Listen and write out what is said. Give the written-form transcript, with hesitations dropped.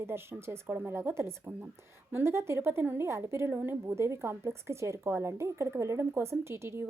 దర్శనం చేసుకోవడం ఎలాగో తెలుసుకుందాం. ముందుగా తిరుపతి నుండి అలిపిరిలోని భూదేవి కాంప్లెక్స్కి చేరుకోవాలంటే ఇక్కడికి వెళ్ళడం కోసం టీటీడీ.